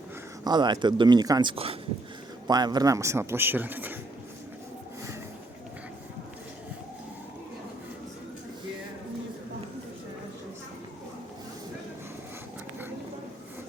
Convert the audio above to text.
А давайте Домініканську. Вернемося на площу ринок.